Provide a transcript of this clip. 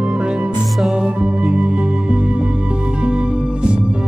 Prince of Peace.